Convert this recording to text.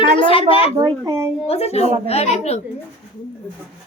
দই খাই।